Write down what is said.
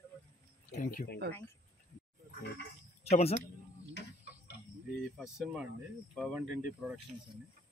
Thank you. Thank you. చెప్పండి sir. ఇది first cinema అండి, పవన్ ఇండి ప్రొడక్షన్స్ అని.